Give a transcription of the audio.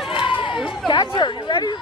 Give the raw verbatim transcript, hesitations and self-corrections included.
Catcher, you ready?